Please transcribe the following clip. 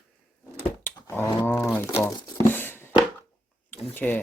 아, 이거 이렇게.